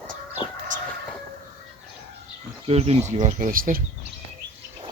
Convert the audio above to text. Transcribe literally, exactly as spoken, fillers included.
Gördüğünüz gibi arkadaşlar.